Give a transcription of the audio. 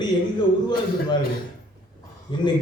எங்கே உருவாகுது பாருங்க. இன்னைக்கு.